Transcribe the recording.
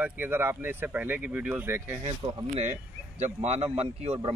कि अगर आपने इससे पहले की वीडियोस देखे हैं तो हमने जब मानव मन की और